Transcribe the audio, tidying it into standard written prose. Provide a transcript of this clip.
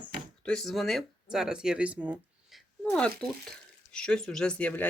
Хтось дзвонив, зараз я візьму. Ну, а тут щось уже з'являється.